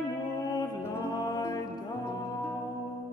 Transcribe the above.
Lord, lie down.